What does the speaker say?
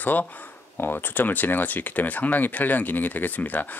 초점을 진행할 수 있기 때문에 상당히 편리한 기능이 되겠습니다.